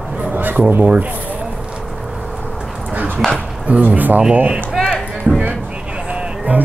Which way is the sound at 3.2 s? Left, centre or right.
Centre.